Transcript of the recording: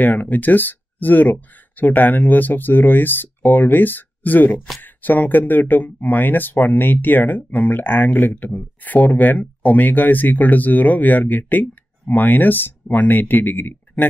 ആണ്, which is 0. So tan inverse of 0 is always 0. So നമുക്ക് എന്ത് കിട്ടും? -180 ആണ് നമ്മളുടെ ആംഗിൾ കിട്ടുന്നത്. For when omega is equal to 0, we are getting -180 degree.